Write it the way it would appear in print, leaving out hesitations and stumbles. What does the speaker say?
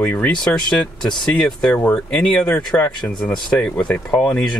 We researched it to see if there were any other attractions in the state with a Polynesian